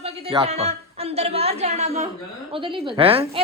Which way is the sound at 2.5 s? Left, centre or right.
Centre.